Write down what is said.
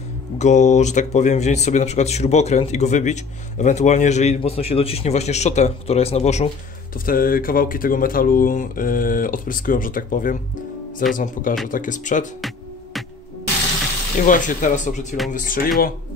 go, że tak powiem, wziąć sobie na przykład śrubokręt i go wybić. Ewentualnie, jeżeli mocno się dociśnie właśnie szczotę, która jest na Boschu, to w te kawałki tego metalu odpryskują, że tak powiem. Zaraz wam pokażę, tak jest przed. I właśnie teraz to przed chwilą wystrzeliło.